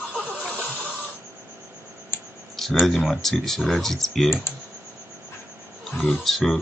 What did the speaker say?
Select the material, select it here. Good. So